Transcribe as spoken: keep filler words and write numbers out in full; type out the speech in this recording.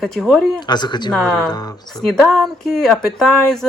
Категорії. А за категорії, На да, це- сніданки, appetizer.